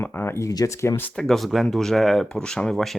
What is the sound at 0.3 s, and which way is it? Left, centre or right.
Speech, left.